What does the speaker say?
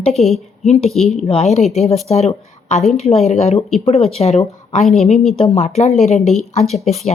గంటకి ఇంటికి లాయర్ అయితే వస్తారు. అదేంటి లాయర్ గారు ఇప్పుడు వచ్చారు, ఆయన ఏమీ మీతో మాట్లాడలేరండి అని చెప్పేసి.